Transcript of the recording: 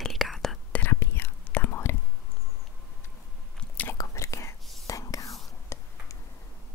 Delicata terapia d'amore. Ecco perché Ten Count.